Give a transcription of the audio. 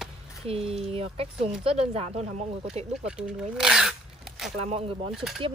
Thì cách dùng rất đơn giản thôi, là mọi người có thể đúc vào túi lưới như này, hoặc là mọi người bón trực tiếp.